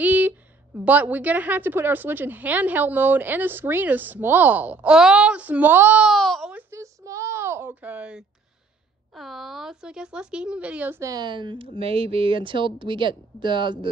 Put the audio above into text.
But we're gonna have to put our Switch in handheld mode, and the screen is small. Oh, small! Oh, it's too small! Okay. Aw, so I guess less gaming videos then. Maybe, until we get the